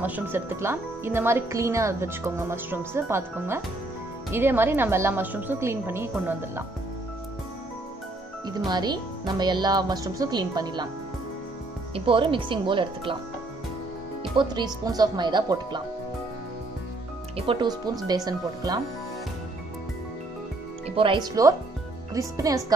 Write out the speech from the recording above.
Mushrooms எடுத்துக்கலாம். இந்த மாதிரி க்ளீனாக வச்சுக்கோங்க மஷ்ரூம்ஸு, பார்த்துக்கோங்க. இதே மாதிரி நம்ம எல்லா மஷ்ரூம்ஸும் க்ளீன் பண்ணி கொண்டு வந்துடலாம். இது மாதிரி நம்ம எல்லா மஷ்ரூம்ஸும் க்ளீன் பண்ணிடலாம். இப்போ ஒரு மிக்சிங் பவுல் எடுத்துக்கலாம். இப்போ 3 ஸ்பூன்ஸ் ஆஃப் மைதா போட்டுக்கலாம். இப்போ 2 ஸ்பூன்ஸ் பேசன் போட்டுக்கலாம். இப்போ ரைஸ் ஃப்ளோர் கிறிஸ்பினஸ்க்காக.